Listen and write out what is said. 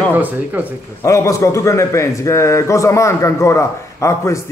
No? Così, così, così. Allora Pasquale, tu che ne pensi? Che cosa manca ancora a questi